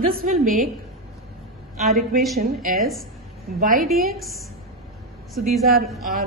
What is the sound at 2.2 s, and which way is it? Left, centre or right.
A woman's voice, centre.